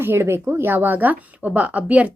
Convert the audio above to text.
ಹೇಳಬೇಕು. ಯಾವಾಗ ಒಬ್ಬ ಅಭ್ಯರ್ಥಿ.